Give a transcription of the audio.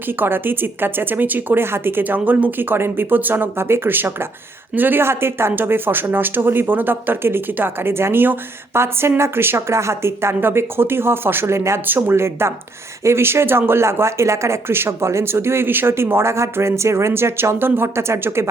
করাতেই চিৎকার চেঁচামেচি করে হাতিকে জঙ্গলমুখী করেন বিপজ্জনকভাবে কৃষকরা। যদিও হাতির তাণ্ডবে ফসল নষ্ট হলেই বন দপ্তরকে লিখিত আকারে জানিয়েও পাচ্ছেন না কৃষকরা হাতির তাণ্ডবে ক্ষতি হওয়া ফসলের ন্যায্য মূল্যের দাম। এ বিষয়ে জঙ্গল লাগোয়া এলাকার এক কৃষক বলেন, যদিও এই বিষয়টি মরাঘাট রেঞ্জের রেঞ্জার চন্দন ভট্টাচার্যকে।